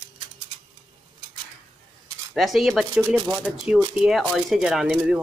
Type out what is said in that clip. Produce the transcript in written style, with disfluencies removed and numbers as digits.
वैसे ये बच्चों के लिए बहुत अच्छी होती है और इसे जलाने में भी।